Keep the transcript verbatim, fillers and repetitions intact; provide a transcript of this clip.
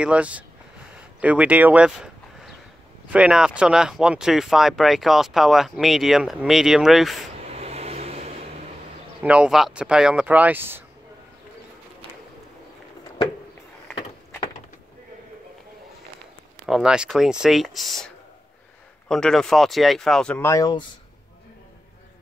Dealers who we deal with. Three and a half tonner, one two five brake horsepower, medium, medium roof. No V A T to pay on the price. All nice clean seats. hundred and forty-eight thousand miles.